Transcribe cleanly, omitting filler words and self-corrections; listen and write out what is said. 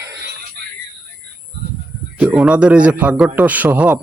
তো ওনাদের এই যে ফাঁকঘরটা সহ।